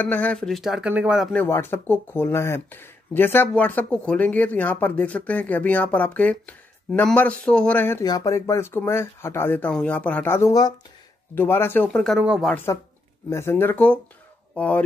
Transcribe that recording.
करना है। फिर रिस्टार्ट करने के बाद अपने व्हाट्सएप को खोलना है। जैसे आप व्हाट्सएप को खोलेंगे तो यहाँ पर देख सकते हैं कि अभी यहाँ पर आपके नंबर शो हो रहे हैं। तो यहाँ पर एक बार इसको मैं हटा देता हूँ, यहाँ पर हटा दूंगा, दोबारा से ओपन करूँगा व्हाट्सएप मैसेंजर को और।